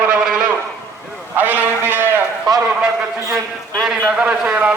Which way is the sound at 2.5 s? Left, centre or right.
Right.